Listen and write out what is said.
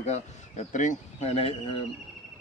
എത്രയും.